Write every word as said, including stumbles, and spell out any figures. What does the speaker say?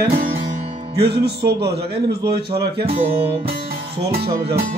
Gözümüz solda olacak. Elimiz do'yu çalarken do, solu çalacağız.